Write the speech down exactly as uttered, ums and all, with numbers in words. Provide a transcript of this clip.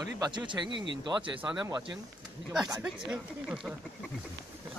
你目睭青硬硬，拄仔坐三点外钟，彼种感觉啊。